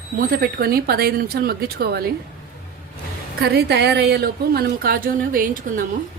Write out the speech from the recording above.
మూత పెట్టుకొని 15 నిమిషాలు మగ్గించుకోవాలి. కర్రీ తయారయ్యేలోపు మనం కాజును వేయించుకుందాము.